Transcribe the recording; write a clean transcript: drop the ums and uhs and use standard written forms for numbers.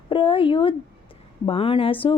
યુદ્ધ. બાણાસુર.